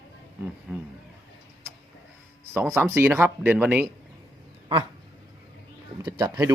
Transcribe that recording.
2 3 4นะครับ เด่นวันนี้ อ่ะ ผมจะจัดให้ดู